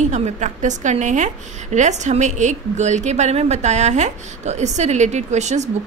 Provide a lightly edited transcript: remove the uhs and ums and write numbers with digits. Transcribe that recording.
हमें प्रैक्टिस करने हैं। रेस्ट हमें एक गर्ल के बारे में बताया है, तो इससे related questions book.